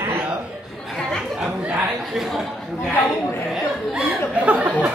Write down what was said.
À, con gái. Con gái.